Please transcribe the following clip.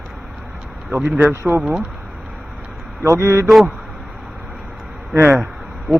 여긴데요, 쇼부. 여기도, 예,